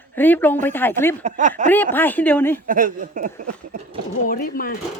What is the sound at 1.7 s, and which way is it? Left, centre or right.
Speech, centre.